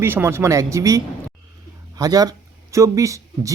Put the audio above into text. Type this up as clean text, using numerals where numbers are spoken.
সমান সমান 1 জিবি, 1024।